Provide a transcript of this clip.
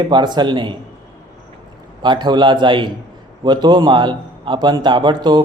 पार्सलने पाठवला जाईल व तो माल आपण ताबडतोब.